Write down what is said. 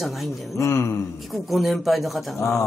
ゃないんだよね。結構ご年配の方が。